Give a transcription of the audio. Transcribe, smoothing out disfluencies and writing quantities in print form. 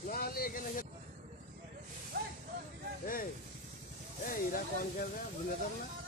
না হলে এখানে এই এরা কোন খেলবে? না।